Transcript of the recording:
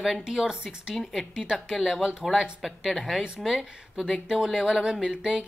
और 1680 तक के लेवल थोड़ा एक्सपेक्टेड है इसमें, तो देखते हैं वो लेवल हमें मिलते हैं।